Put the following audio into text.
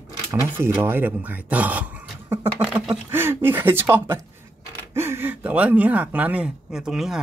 เอาไหม400เดี๋ยวผมขายต่อ มีใครชอบไหม แต่ว่าอันนี้หักนะเนี่ยตรงนี้หัก